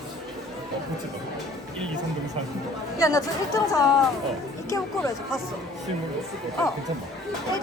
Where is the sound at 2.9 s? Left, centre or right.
Centre.